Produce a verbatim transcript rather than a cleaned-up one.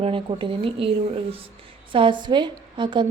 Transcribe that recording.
ಒಗ್ಗರಣೆ ಕೊಟ್ಟಿದ್ದೀನಿ. ಈರುಳ್ಳಿ, ಸಾಸಿವೆ ಹಾಕಾದ್ಮೇಲೆ.